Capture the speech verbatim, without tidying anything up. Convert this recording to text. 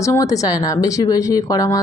হজম হতে চায় না, বেশি বেশি কড়া মাছ।